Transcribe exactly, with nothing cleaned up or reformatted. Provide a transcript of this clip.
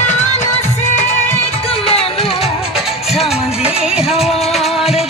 نہ سیک مینوں ساون دی ہواڑ۔